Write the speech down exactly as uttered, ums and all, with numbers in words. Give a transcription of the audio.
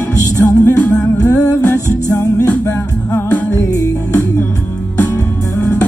She told me about love and she told me about heartache.